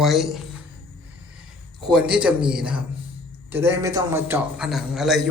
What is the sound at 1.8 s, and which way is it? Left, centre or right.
A man's voice, centre.